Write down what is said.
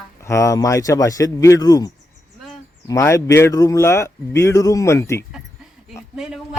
हा, मायच्या भाषेत बेडरूम. मग. माय बेडरूमला बीडरूम म्हणती. येत नाही ना मग.